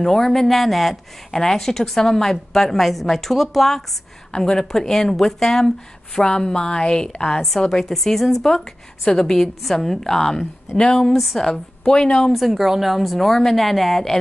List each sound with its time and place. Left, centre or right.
0.0 s a woman's voice: centre
7.3 s a woman's voice: centre
12.3 s a woman's voice: centre